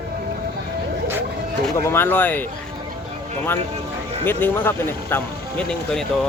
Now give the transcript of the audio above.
สูงก็ประมาณ100ประมาณ เมตรหนึ่งมั้งครับตัวนี้ต่ำเมตรหนึ่งตัวนี้ตัว